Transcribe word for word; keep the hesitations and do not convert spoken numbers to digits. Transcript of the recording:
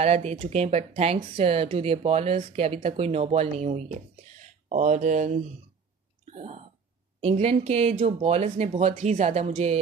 दे चुके हैं, but thanks to their bowlers कि अभी तक कोई नो बॉल नहीं हुई है। और इंग्लैंड के जो बॉलर्स ने बहुत ही ज़्यादा मुझे।